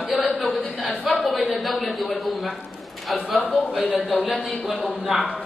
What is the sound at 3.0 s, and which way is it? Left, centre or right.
Speech, centre.